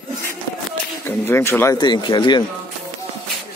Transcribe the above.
Kan veng thalai te inkhel hian.